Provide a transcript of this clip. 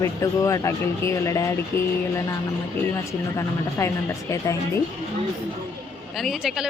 బిట్టుకు, అటు అఖిల్కి, వాళ్ళ డాడీకి, వాళ్ళ నాన్నమ్మకి, మా చిన్నుకు అనమాట. 5 మెంబర్స్కి అయితే అయింది. కానీ చెక్కలు.